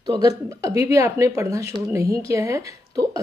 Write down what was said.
तो अगर अभी भी आपने पढ़ना शुरू नहीं किया है तो।